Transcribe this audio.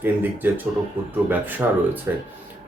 কেন্দ্রিক যে ছোট ক্ষুদ্র ব্যবসা রয়েছে,